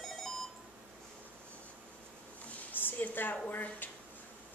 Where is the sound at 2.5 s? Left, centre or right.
Left.